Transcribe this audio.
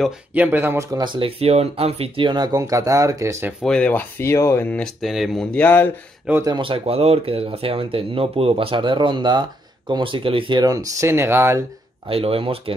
Y empezamos con la selección anfitriona, con Qatar, que se fue de vacío en este mundial. Luego tenemos a Ecuador, que desgraciadamente no pudo pasar de ronda, como sí que lo hicieron Senegal. Ahí lo vemos, que